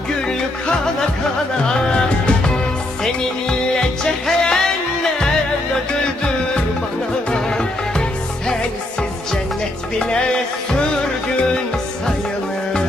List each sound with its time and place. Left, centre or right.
0.3 s music: centre
4.0 s music: centre
7.3 s music: centre
10.0 s music: centre